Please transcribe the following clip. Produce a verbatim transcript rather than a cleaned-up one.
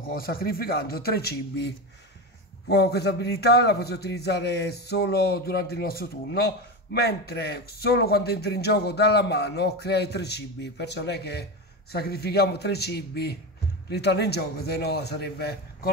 Sacrificando tre cibi. Con questa abilità la posso utilizzare solo durante il nostro turno, mentre solo quando entra in gioco dalla mano crea i tre cibi, perciò non è che sacrifichiamo tre cibi, ritorna in gioco, se no sarebbe.